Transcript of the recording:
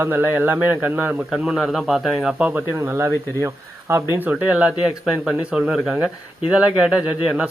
இல்லை, எல்லாமே நான் கண் முன்னாடி தான் பார்த்தேன், எங்கள் அப்பாவை பற்றி எனக்கு நல்லாவே தெரியும் அப்படின்னு சொல்லிட்டு எல்லாத்தையும் எக்ஸ்பிளைன் பண்ணி சொல்லிருக்காங்க. இதெல்லாம் கேட்டால் ஜட்ஜி என்ன